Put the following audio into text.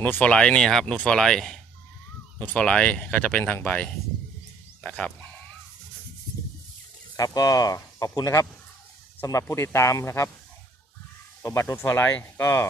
นุชฟอร์ไลท์นี่ครับนุชฟอร์ไลท์ นุชฟอร์ไลท์ก็จะเป็นทางใบ นะครับ ครับก็ขอบคุณนะครับ สำหรับผู้ติดตามนะครับ สมบัตินุชฟอร์ไลท์ก็